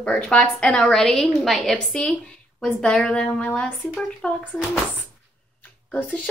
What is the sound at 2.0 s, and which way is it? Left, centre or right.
A woman's voice, centre.